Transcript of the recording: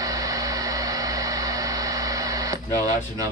No, that's another.